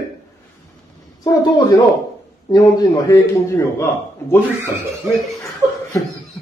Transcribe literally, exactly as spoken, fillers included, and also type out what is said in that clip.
その当時の日本人の平均寿命がごじゅっさいなんですね。